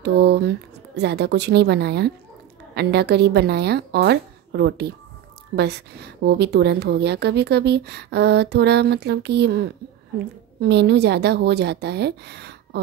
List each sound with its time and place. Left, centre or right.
0.0 s a woman's voice: right
10.7 s a woman's voice: right